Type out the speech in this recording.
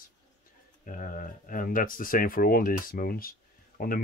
And that's the same for all these moons. On the